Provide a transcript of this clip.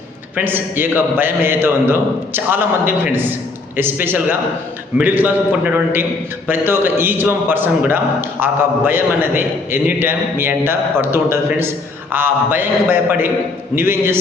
Friends, ఈ యొక్క భయం ఏదైతే ఉందో చాలామంది ఫ్రెండ్స్, ఎస్పెషల్గా మిడిల్ క్లాస్ పుట్టినటువంటి ప్రతి ఒక్క each one person కూడా ఆ యొక్క భయం అనేది ఎనీ టైం మీ ఎంట పడుతూ ఉంటుంది ఫ్రెండ్స్. ఆ భయంకి భయపడి నువ్వేం చేస్తావు?